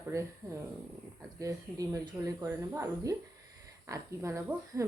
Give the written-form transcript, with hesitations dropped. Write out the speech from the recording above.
তারপরে আজকে ডিমের ঝোলে করে নেবো আলু দিয়ে। আর কি বানাবো?